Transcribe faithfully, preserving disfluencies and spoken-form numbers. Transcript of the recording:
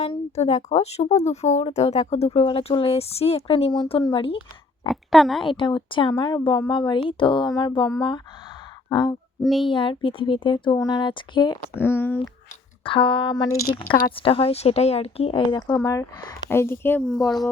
তো দেখো শুভ দুপুর। তো দেখো দুপুরবেলা চলে এসেছি একটা নিমন্ত্রণ বাড়ি, একটা না এটা হচ্ছে আমার বম্মা বাড়ি। তো আমার বম্মা নেই আর পৃথিবীতে, তো ওনার আজকে খাওয়া মানে যে কাজটা হয় সেটাই আর কি। এই দেখো আমার এইদিকে বড়।